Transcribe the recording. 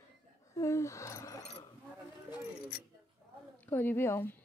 କରିବି ଆଉ।